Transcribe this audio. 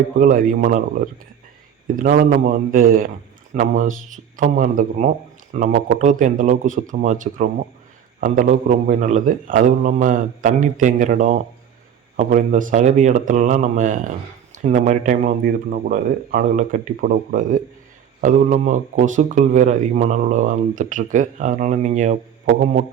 வாய்ப்புகள் அதிகமான அளவில் இருக்குது. இதனால நம்ம வந்து நம்ம சுத்தமாக இருந்துக்கணும். நம்ம கொட்டகத்தை எந்த அளவுக்கு சுத்தமாக வச்சுக்கிறோமோ அந்த அளவுக்கு ரொம்ப நல்லது. அதுவும் இல்லாமல் தண்ணி தேங்குகிற இடம், அப்புறம் இந்த சகதி இடத்துலலாம் நம்ம இந்த மாதிரி டைமில் வந்து இது பண்ணக்கூடாது, ஆடுகளை கட்டி போடக்கூடாது. அதுவும் இல்லாமல் கொசுக்கள் வேறு அதிகமான அளவில் வந்துகிட்ருக்கு. அதனால் நீங்கள் புகை மூட்டம்.